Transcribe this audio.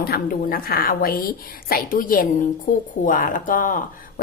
ทำดูนะคะ เอาไว้ใส่ตู้เย็นคู่ครัวแล้วก็